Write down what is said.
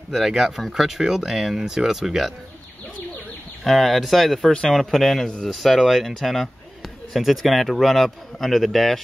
that I got from Crutchfield and see what else we've got. Alright, I decided the first thing I want to put in is the satellite antenna, since it's going to have to run up under the dash.